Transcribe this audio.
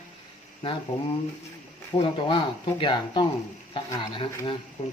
นะผม พูดตรงๆว่าทุกอย่างต้องสะอาดนะฮะนะคุณ